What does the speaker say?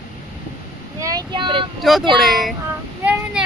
જો થોડે.